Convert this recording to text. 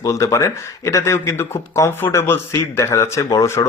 বলতে পারেন। এটাতেও কিন্তু খুব কমফোর্টেবল সিট দেখা যাচ্ছে, বড়সড়।